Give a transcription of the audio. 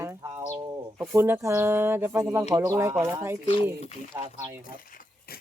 เทา ขอบคุณนะคะเดี๋ยวป้าที่บ้านขอลงไลน์ก่อนนะคะ FC สีชาไทยครับ